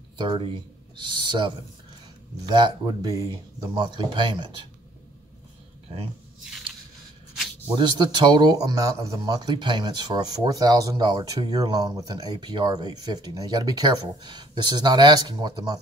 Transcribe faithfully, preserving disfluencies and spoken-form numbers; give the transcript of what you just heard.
thirty-seven. That would be the monthly payment. Okay. What is the total amount of the monthly payments for a four thousand dollar two-year loan with an A P R of eight fifty? Now you gotta be careful. This is not asking what the monthly